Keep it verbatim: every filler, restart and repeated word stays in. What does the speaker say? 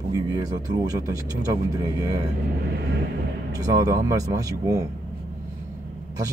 보기 위해서 들어오셨던 시청자분들에게 죄송하다 한 말씀 하시고. 다시.